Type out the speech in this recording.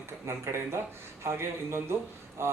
ನನ್ನ ಕಡೆಯಿಂದ. ಹಾಗೆ ಇನ್ನೊಂದು.